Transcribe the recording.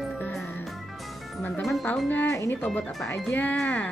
Nah, teman-teman tahu nggak ini Tobot apa aja?